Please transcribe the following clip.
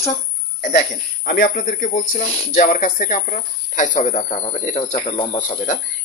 দেখেন, আমি আপনাদেরকে বলছিলাম যে আমার কাছ থেকে আপনারা থাই সবেদা আপনারা পাবেন। এটা হচ্ছে আপনার লম্বা সবেদা।